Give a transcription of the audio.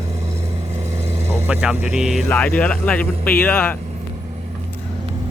ผมประจำอยู่นี่หลายเดือนแล้วน่าจะเป็นปีแล้วฮะ